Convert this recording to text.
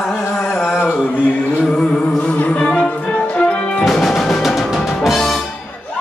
Love you.